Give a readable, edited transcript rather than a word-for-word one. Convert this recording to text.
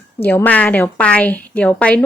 เดี๋ยวมาเดี๋ยวไป เดี๋ยวไป